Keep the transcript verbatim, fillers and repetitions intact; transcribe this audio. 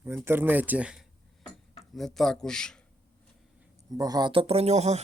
В інтернеті не так уж багато про нього.